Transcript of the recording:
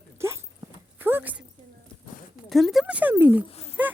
Gel. Fox. Tanıdın mı sen beni?